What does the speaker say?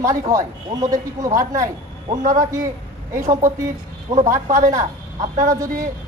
মালিক হয়, অন্যদের কি কোনো ভাগ নাই? অন্যরা কি এই সম্পত্তির কোনো ভাগ পাবে না? আপনারা যদি